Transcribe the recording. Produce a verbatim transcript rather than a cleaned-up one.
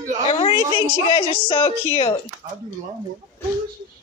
Everybody thinks you guys are so cute. I do the lawnmower.